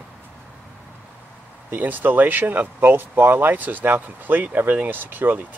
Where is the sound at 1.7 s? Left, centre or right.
Right.